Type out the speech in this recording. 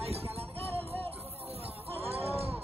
Hay que alargar el verso.